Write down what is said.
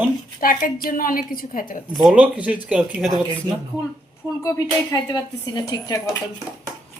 টাকার জন্য অনেক কিছু খাইতে পারতেছি। বলো কিসের আর কি খেতে পারছিস না? ফুলকপিটাই খাইতে পারতেছি না ঠিকঠাক মতন।